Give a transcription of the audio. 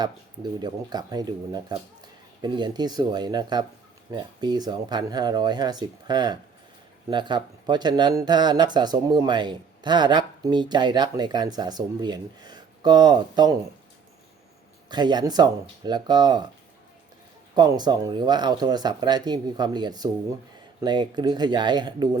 ดูเดี๋ยวผมกลับให้ดูนะครับ เป็นเหรียญที่สวยนะครับเนี่ยปี 2555 นะครับ เพราะฉะนั้นถ้านักสะสมมือใหม่ ถ้ารักมีใจรักในการสะสมเหรียญ ก็ต้อง ขยันส่องแล้วก็ กล้องส่องหรือว่าเอาโทรศัพท์ก็ได้ที่มีความละเอียดสูงในหรือขยายดู